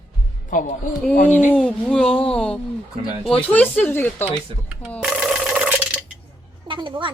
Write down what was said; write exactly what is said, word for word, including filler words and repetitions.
봐봐. 오, 아니네? 뭐야. 그러면 와, 초이스 해도 되겠다. 초이스로. 나 근데 뭐가